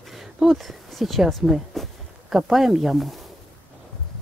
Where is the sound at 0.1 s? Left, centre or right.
Centre.